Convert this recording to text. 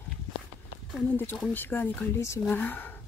오는데 조금 시간이 걸리지만.